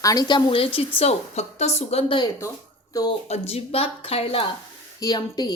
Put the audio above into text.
आणि त्या मुळ्याची चव फक्त सुगंध येतो, तो अजिबात खायला ही आमटी.